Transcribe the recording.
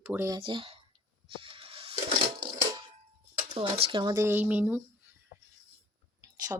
পড়ে গেছে। তো আজকে আমাদের এই মেনু সব।